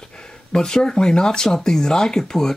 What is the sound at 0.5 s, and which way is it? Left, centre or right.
Speech, centre.